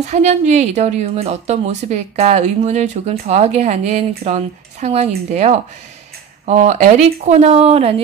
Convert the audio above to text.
4년 후의 이더리움은 어떤 모습일까 의문을 조금 더하게 하는 그런 상황인데요. 에릭 코너라는